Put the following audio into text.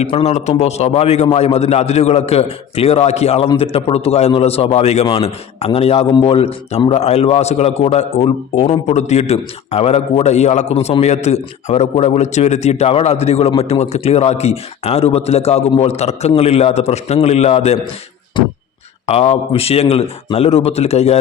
വിൽപ്പന നടത്തുമ്പോൾ സ്വാഭാവികമായും അതിന്റെ അതിരുകളൊക്കെ ക്ലിയറാക്കി അളന്ന് തിട്ടപ്പെടുത്തുക എന്നുള്ളത് സ്വാഭാവികമാണ്. അങ്ങനെയാകുമ്പോൾ നമ്മുടെ അയൽവാസികളെ കൂടെ ഓർമ്മപ്പെടുത്തിയിട്ട് അവരെ കൂടെ ഈ അളക്കുന്ന സമയത്ത് അവരെ കൂടെ വിളിച്ചു വരുത്തിയിട്ട് അവരുടെ അതിരുകളും മറ്റുമൊക്കെ ക്ലിയറാക്കി ആ രൂപത്തിലേക്കാകുമ്പോൾ തർക്കങ്ങളില്ലാതെ പ്രശ്നങ്ങളില്ലാതെ ആ വിഷയങ്ങൾ നല്ല രൂപത്തിൽ കൈകാര്യം.